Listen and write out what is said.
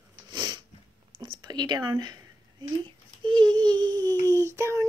Let's put you down. Ready? Down.